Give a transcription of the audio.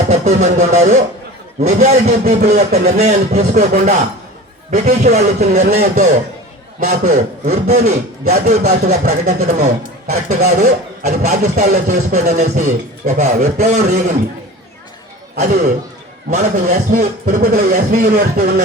తక్కువ మంది ఉన్నారు. మెజారిటీ పీపుల్ యొక్క నిర్ణయాన్ని తీసుకోకుండా బ్రిటిష్ వాళ్ళు ఇచ్చిన నిర్ణయంతో మాకు ఉర్దూని జాతీయ భాషగా ప్రకటించడము కరెక్ట్ కాదు, అది పాకిస్తాన్లో చేసుకోండి అనేసి ఒక విప్లవం రేగింది. అది మనకు తిరుపతిలో ఎస్వి యూనివర్సిటీ ఉన్న.